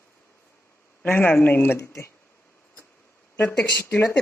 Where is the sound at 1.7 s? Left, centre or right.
Left.